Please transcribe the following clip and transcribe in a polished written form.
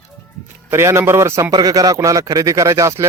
तर या नंबरवर संपर्क करा कुणाला खरेदी करायचे असल्यास.